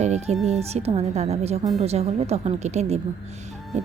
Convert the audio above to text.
রেখে দিয়েছি, তোমাদের দাদাভাই যখন রোজা খুলবে তখন কেটে দেবো।